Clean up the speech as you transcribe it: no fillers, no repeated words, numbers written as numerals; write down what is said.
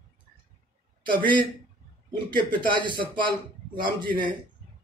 तभी उनके पिताजी सतपाल राम जी ने।